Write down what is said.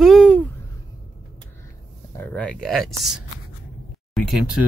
All right, guys. We came to